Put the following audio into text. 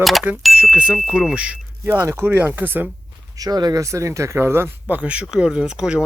Bakın şu kısım kurumuş. Yani kuruyan kısım, şöyle göstereyim tekrardan. Bakın şu gördüğünüz kocaman.